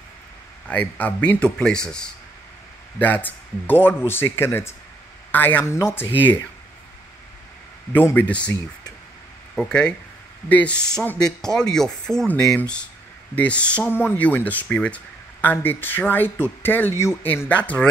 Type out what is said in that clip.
I've been to places that God will say, Kenneth, I am not here. Don't be deceived. Okay? They call your full names, they summon you in the spirit, and they try to tell you in that